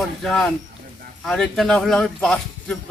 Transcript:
জান, আর এটা না হলে আমি বাঁচতে।